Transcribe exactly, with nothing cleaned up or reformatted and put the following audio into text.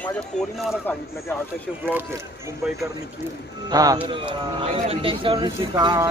माझ्या पोरीने मला सांगितलं की असे असे ब्लॉग्स आहेत, मुंबईकर निखिल, हा. निशिका.